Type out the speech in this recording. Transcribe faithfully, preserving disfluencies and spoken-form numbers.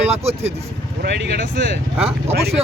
আল্লাহ করতে দিছে। ওর ID card আছে? হ্যাঁ, অবশ্যই।